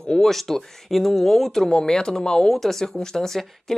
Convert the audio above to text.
rosto e num outro momento, numa outra circunstância, que ele